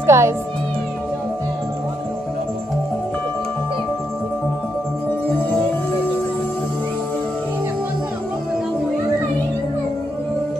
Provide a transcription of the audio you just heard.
Guys.